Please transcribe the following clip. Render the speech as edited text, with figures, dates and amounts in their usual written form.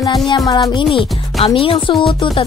Malam ini. Aming Sutu.